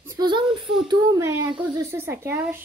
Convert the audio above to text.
Supposons une photo, mais à cause de ça, ça cache.